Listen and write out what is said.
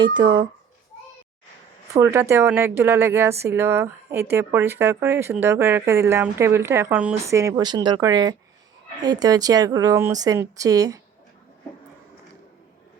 এই তো ফুলটাতে অনেক ধুলা লেগে আছিল, এই তো পরিষ্কার করে সুন্দর করে রেখে দিলাম। টেবিলটা এখন মুছিয়ে নিব সুন্দর করে। এই তো চেয়ারগুলো মুছে নিচ্ছি।